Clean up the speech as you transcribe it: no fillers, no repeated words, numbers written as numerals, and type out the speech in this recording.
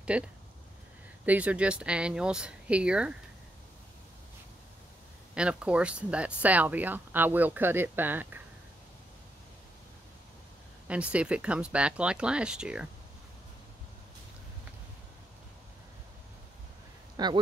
These are just annuals here. And of course, that salvia, I will cut it back and see if it comes back like last year. All right, we're